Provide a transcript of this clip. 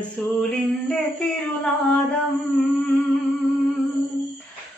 റസൂലിന്റെ തിരുനാദം.